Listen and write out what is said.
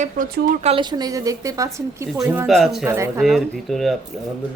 প্রচুর কালেকশন, এই যে দেখতে পাচ্ছেন কি পরিমাণ ঝুমকা আছে ঝুমকা দেখালাম। আমাদের ভিতরে আলহামদুলিল্লাহ।